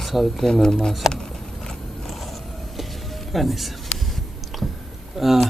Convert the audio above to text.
Sabitleyemiyorum maalesef. Her neyse.